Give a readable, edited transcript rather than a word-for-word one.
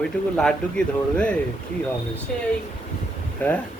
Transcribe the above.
ওইটুকু লাড্ডু কি ধরবে, কি হবে? সেই। হ্যাঁ।